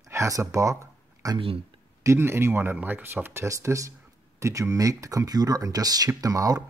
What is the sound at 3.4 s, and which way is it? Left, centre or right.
Speech, right.